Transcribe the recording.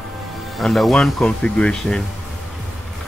Under WAN configuration,